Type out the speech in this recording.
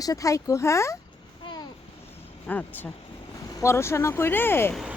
থাইকো। হ্যাঁ, আচ্ছা, পড়াশোনা কইরে।